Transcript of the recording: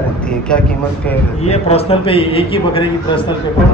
रहती है, क्या कीमत क्या रहती है? ये पर्सनल पे एक ही बकरे की पर्सनल पे।